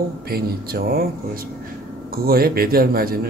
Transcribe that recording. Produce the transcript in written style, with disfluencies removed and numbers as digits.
Vein이 있죠. 그거의 medial margin을.